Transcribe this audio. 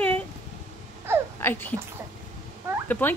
The blanket.